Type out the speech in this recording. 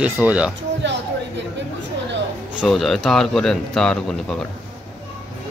सो जा। सो जाओ थोड़ी देर, बेबू सो जाओ। सो जाओ, तार को रहने, तार को नहीं पकड़।